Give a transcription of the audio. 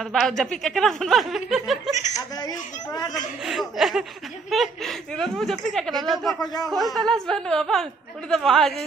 ᱵᱟᱝ, ᱡᱟᱹᱯᱤᱫ ᱠᱟᱜ ᱠᱟᱱᱟ ᱵᱚᱱ ᱵᱟᱝ? ᱟᱫᱚ ᱟᱹᱭᱩᱵ ᱵᱮᱲᱟ ᱫᱚ ᱵᱩᱡᱩᱜᱚᱜ ᱜᱮᱭᱟ᱾ ᱱᱤᱛᱚᱜ ᱫᱚ ᱡᱟᱹᱯᱤᱫ ᱠᱟᱜ ᱠᱟᱱᱟ, ᱚᱱᱟᱛᱮ ᱠᱷᱳᱡᱽ ᱛᱚᱞᱟᱥ ᱵᱟᱹᱱᱩᱜᱼᱟ ᱵᱟᱝ? ᱩᱱᱤ ᱫᱚ ᱵᱟᱝ,